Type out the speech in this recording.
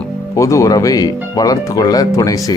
பொது உறவை வளர்த்து கொள்ள துணை செய்கிறது.